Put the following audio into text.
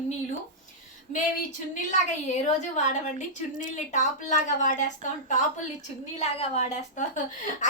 చున్నీలు మేము ఈ చున్నీలాగా ఏ రోజు వాడమండి. చున్నీల్ని టాపుల్లాగా వాడేస్తాం, టాపుల్ని చున్నీలాగా వాడేస్తాం.